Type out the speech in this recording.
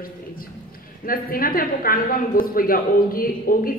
Stage. На сцената ја поканувам госпоѓа Олгица.